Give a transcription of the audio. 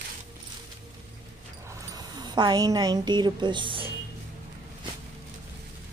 590 rupees.